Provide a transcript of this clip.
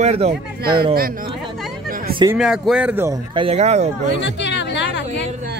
Acuerdo, pero sí me acuerdo que ha llegado, pero Hoy no quiere hablar aquel.